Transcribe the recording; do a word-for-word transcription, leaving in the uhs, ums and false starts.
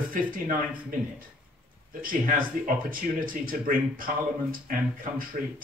fifty-ninth minute that she has the opportunity to bring Parliament and country.